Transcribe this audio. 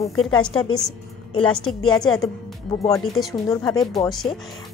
বুকের কাজটা বেশ এলাস্টিক দেওয়া আছে যাতে বডিতে সুন্দরভাবে বসে।